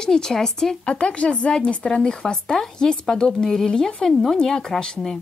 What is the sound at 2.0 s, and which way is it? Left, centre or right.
Speech, centre.